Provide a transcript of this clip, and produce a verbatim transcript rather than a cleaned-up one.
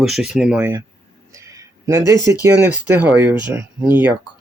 Щось немає. На десять я не встигаю вже ніяк.